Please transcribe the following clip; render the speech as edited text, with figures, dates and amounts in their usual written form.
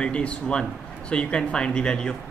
Is 1. So you can find the value of